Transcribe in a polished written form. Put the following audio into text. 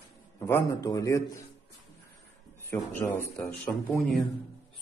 Ванна, туалет. Все, пожалуйста, шампуни.